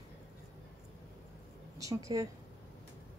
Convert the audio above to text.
Çünkü.